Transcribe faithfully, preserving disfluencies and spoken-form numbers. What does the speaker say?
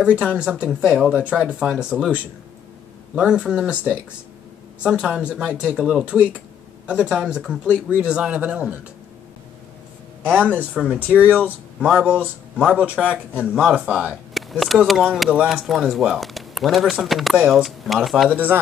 Every time something failed, I tried to find a solution. Learn from the mistakes. Sometimes it might take a little tweak, other times a complete redesign of an element. M is for materials, marbles, marble track, and modify. This goes along with the last one as well. Whenever something fails, modify the design.